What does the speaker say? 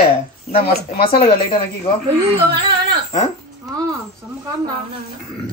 இந்த மசாலா லைட்டா நக்கிக்கோ. ஐயோ வேணாம் வேணாம். ஆ? செம்ம காரம்டா.